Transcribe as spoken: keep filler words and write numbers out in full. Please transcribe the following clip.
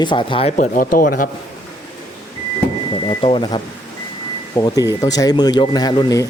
นี่ฝาท้ายเปิดออโต้นะครับ เปิดออโต้นะครับ ปกติต้องใช้มือยกนะฮะรุ่นนี้